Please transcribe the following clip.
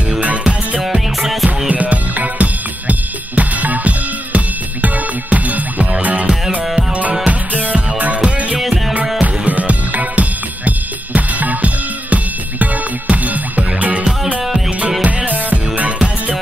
Do it faster, makes us stronger. More than ever, hour after hour, work is never over. Work it harder, make it better, do it faster.